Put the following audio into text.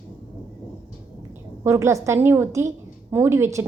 ஒரு கிளாஸ் தண்ணி ஊற்றி மூடி வச்சு.